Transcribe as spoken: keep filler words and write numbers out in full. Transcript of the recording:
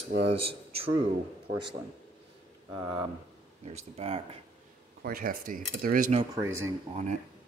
Was true porcelain. Um, there's the back, quite hefty, but there is no crazing on it.